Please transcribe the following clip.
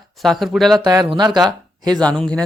साखरपुड्याला तयार होणार का, हे जाणून घेण्यात.